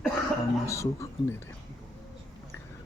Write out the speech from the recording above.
Ame suk kene.